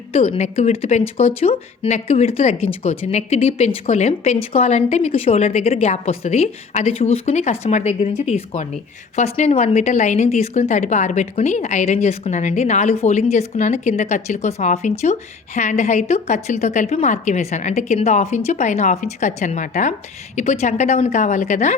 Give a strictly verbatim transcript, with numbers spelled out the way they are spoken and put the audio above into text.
Neck width పెంచుకోవచ్చు, neck width తగ్గించుకోవచ్చు. Neck deep పెంచుకోలేం. పెంచుకోవాలంటే మీకు షోల్డర్ దగ్గర గ్యాప్ వస్తుంది. అది చూసుకుని కస్టమర్ దగ్గర నుంచి తీసుకోండి. ఫస్ట్ నేను one metre lining తీసుకుని తడిపి ఆరబెట్టుకుని ఐరన్ చేసుకున్నానండి. నాలుగు ఫోల్డింగ్ చేసుకున్నాను. కింద ఖర్చుల కోసం half inch, hand height ఖర్చులతో కలిపి మార్కింగ్ వేసాను. అంటే కింద హాఫ్ ఇంచు, పైన హాఫ్ ఇంచు ఖర్చు అనమాట. ఇప్పుడు చంక డౌన్ కావాలి కదా.